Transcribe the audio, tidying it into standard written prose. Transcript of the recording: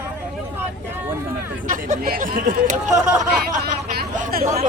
อ้วนทำไมเป็น step นี้